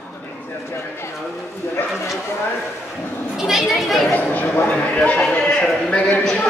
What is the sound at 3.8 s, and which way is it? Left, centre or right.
Chatter, centre.